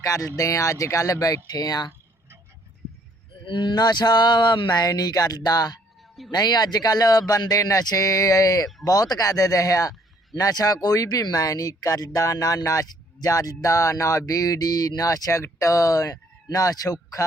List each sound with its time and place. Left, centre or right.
0.0 s speech: left
3.4 s speech: left